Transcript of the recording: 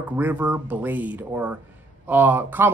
River Blade, or combo.